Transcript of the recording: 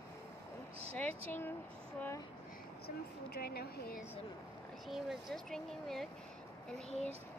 Searching for some food right now. He was just drinking milk and he is.